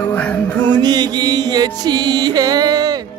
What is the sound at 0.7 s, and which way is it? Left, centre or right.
Music, right.